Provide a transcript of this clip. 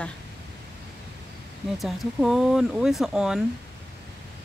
นี่จ้ะทุกคน อุ้ย สะออน